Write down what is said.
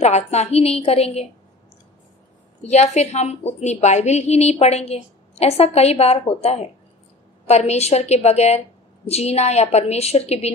प्रार्थना ही नहीं करेंगे या फिर हम उतनी बाइबल ही नहीं पढ़ेंगे। ऐसा कई बार होता है। परमेश्वर के बगैर जीना या परमेश्वर के बिना।